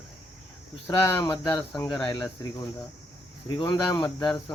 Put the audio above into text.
दुसरा मतदारसंघ राहिला श्रीगोंदा. श्रीगोंदा मतदारसंघ.